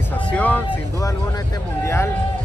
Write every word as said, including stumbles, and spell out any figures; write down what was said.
Sin duda alguna este mundial.